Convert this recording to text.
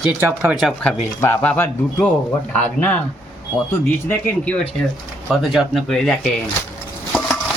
যে চপ খাবে চপ খাবে। বাবা আবার দুটো ঢাকনা কত দিস দেখেন, কি হয়েছে, কত যত্ন করে দেখেন।